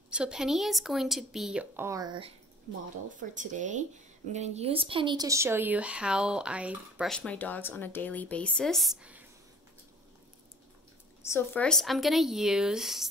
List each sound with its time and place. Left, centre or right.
0.1 s speech: centre
11.2 s speech: centre